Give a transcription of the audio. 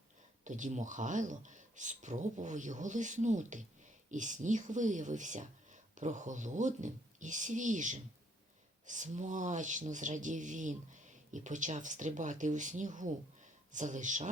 Тоді Михайло спробував його лизнути, і сніг виявився прохолодним і свіжим. Смачно, зрадів він і почав стрибати у снігу, залишаючи.